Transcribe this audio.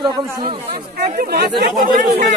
রকম।